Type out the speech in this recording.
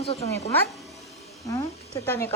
청소 중이구만. 응? 들단이가.